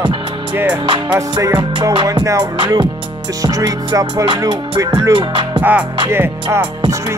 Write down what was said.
Yeah, I say I'm throwing out loot. The streets I pollute with loot. Ah, yeah, ah, streets.